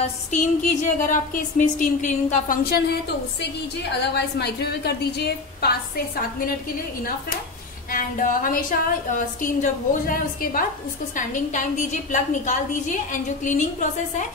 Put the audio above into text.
Steam कीजिए, अगर आपके इसमें स्टीम क्लीनिंग का फंक्शन है तो उससे कीजिए, अदरवाइज माइक्रोवेव कर दीजिए 5 से 7 मिनट के लिए, इनफ है। एंड हमेशा स्टीम जब हो जाए उसके बाद उसको स्टैंडिंग टाइम दीजिए, प्लग निकाल दीजिए एंड जो क्लीनिंग प्रोसेस है।